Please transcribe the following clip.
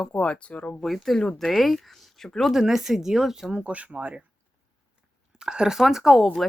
Евакуацію робити людей, щоб люди не сиділи в цьому кошмарі. Херсонська область.